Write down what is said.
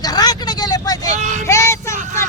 घराकडे गेले पाहिजे. हेच आमचा.